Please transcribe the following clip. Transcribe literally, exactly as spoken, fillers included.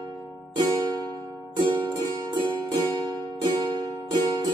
(no speech)